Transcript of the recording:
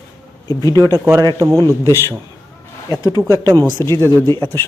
এই ভিডিওটা করার একটা মূল উদ্দেশ্য, এতটুকু একটা মসজিদে যদি এত